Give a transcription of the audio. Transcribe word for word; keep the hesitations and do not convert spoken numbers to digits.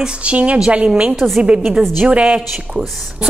Listinha de alimentos e bebidas diuréticos.